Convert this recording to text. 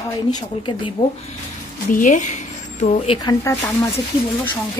হয়নি, সকলকে দেব দিয়ে। তো এখানটা তার মাঝে কি বলবো, সংকেত।